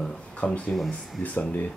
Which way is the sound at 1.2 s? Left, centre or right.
Left.